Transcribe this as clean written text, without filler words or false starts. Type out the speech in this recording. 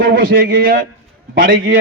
করবো সে গিয়ে বাড়ি গিয়ে।